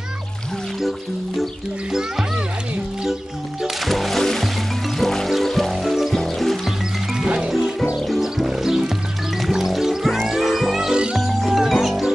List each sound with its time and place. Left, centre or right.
1.9 s music: centre
3.6 s music: centre
7.2 s music: centre
8.1 s music: centre
11.1 s music: centre